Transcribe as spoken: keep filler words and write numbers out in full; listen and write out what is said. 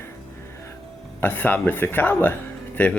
А саме цікаве, це.